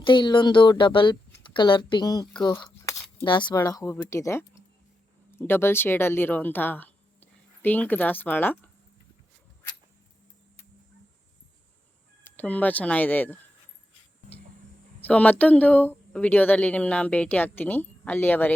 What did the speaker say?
ಮತ್ತು ಇಲ್ಲೊಂದು double colour pink ದಾಸವಾಳ ಹೂ ಬಿಟ್ಟಿದೆ. ಡಬಲ್ ಶೇಡಲ್ಲಿರುವಂಥ ಪಿಂಕ್ ದಾಸವಾಳ ತುಂಬ ಚೆನ್ನಾಗಿದೆ ಇದು. ಸೊ ಮತ್ತೊಂದು ವಿಡಿಯೋದಲ್ಲಿ ನಿಮ್ಮನ್ನ ಭೇಟಿ ಆಗ್ತೀನಿ. ಅಲ್ಲಿಯವರೆಗೆ.